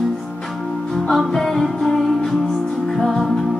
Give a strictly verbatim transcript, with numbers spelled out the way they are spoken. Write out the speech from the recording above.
Of better days to come.